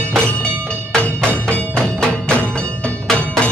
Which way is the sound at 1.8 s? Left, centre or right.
Centre.